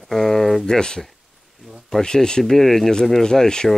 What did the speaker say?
ГЭСы. По всей Сибири незамерзающего.